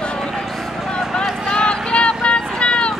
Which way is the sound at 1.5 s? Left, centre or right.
Centre.